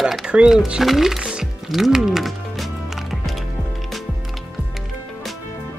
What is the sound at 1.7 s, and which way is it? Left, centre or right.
Music, centre.